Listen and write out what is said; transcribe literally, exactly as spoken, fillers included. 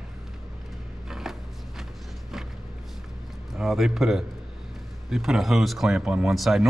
Oh, they put a they put a hose clamp on one side.